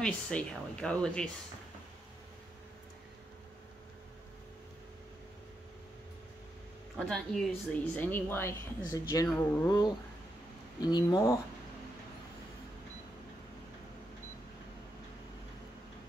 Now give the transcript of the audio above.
Let me see how we go with this. I don't use these anyway, as a general rule, anymore.